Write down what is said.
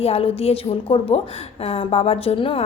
আলু দিয়ে ঝোল করব বাবার জন্য।